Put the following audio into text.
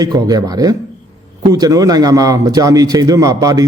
တ်ခေါ်ခဲ့ပါတယ်။ခုကျွန်တော်တို့နိုင်ငံမှာမကြာမီချိန်တွင်းမှာပါတီ